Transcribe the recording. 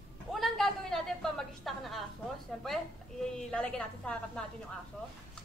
Unang gagawin natin pa mag-stock ng aso, siyempre, ilalagay natin sa harap natin yung aso.